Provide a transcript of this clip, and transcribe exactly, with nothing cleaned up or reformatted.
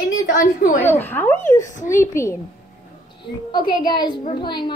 In his underwear. Bro, how are you sleeping? Okay, guys, we're playing.